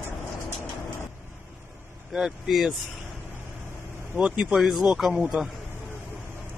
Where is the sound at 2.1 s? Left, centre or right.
Centre.